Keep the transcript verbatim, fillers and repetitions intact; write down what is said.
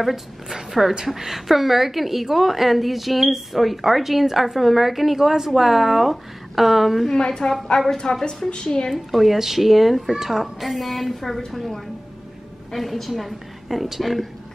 For, from American Eagle, and these jeans, or our jeans, are from American Eagle as well. Um, My top, our top is from Shein. Oh yes, Shein for top. And then Forever twenty-one, and H and M. And H and M.